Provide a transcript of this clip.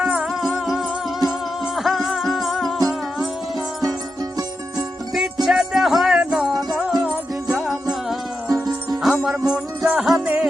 বিচ্ছেদ হয় নরক জ্বালা, আমার মন জাহানে।